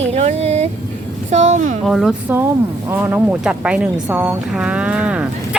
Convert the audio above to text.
รสส้ม อ๋อรสส้มอ๋อน้องหมูจัดไปหนึ่งซองค่ะ